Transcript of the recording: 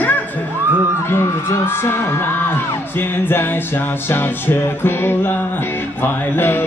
哭着哭着就笑了，现在笑笑却哭了，快乐。